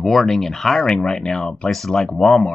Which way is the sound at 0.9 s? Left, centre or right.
Centre.